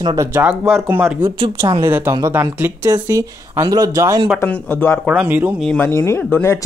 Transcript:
Jaguar Kumar YouTube channel ఏదైతే ఉందో దాన్ని క్లిక్ చేసి అందులో జాయిన్ బటన్ ద్వారా కూడా మీరు మీ మనీని డొనేట్.